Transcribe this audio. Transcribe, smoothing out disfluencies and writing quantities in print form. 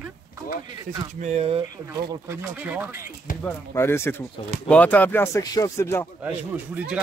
Tu sais, si tu mets le ballon dans le panier en tirant, 1000 balles. Hein. Allez, c'est tout. Bon, t'as appelé un sex shop, c'est bien. Ouais, je voulais dire.